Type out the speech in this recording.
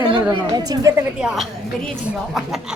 சிங்கத்தை பத்தியா? பெரிய சிங்கம்.